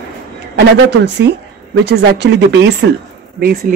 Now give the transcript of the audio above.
Another tulsi, which is actually the basil.